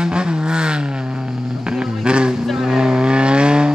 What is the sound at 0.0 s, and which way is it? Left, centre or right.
Vehicle, right.